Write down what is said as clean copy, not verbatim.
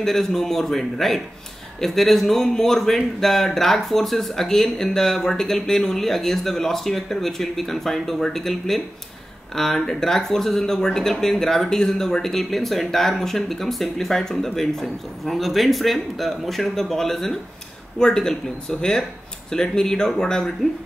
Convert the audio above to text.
There is no more wind, right? If there is no more wind, the drag force is again in the vertical plane only against the velocity vector, which will be confined to vertical plane. And drag force is in the vertical plane, gravity is in the vertical plane, so entire motion becomes simplified from the wind frame. So from the wind frame, the motion of the ball is in a vertical plane. So here, so let me read out what I have written.